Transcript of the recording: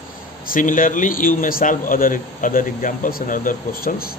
Similarly, you may solve other examples and other questions.